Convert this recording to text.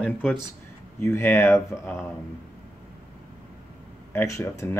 Inputs, you have actually up to